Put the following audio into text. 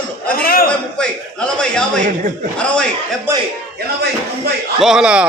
10, 20, 30, 40, 50, 60, 70, 80, 90. Mohana.